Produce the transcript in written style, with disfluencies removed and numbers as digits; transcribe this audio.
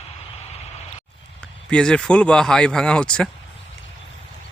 পেঁয়াজের ফুল বা হাই ভাঙা হচ্ছে।